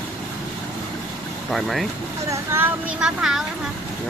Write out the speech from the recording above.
อร่อยไหม อร่อยครับมีมะพร้าวนะคะ